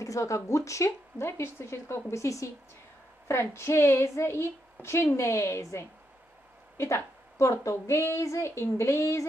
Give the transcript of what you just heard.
Такие слова, как Гуччи, да, пишется через как бы CC, francese и cinese. Итак, portoghese, inglese.